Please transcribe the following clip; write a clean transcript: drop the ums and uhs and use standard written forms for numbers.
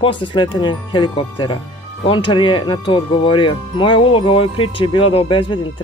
Posle sletanja helikoptera. Lončar je na to odgovorio: "Moja uloga u ovoj priči je bila da obezbedim